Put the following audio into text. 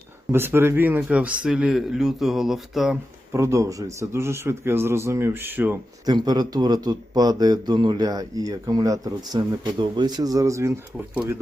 Безперебійника в силі лютого лофта продовжується. Дуже швидко я зрозумів, що температура тут падає до нуля і акумулятору це не подобається. Зараз він повідомляє.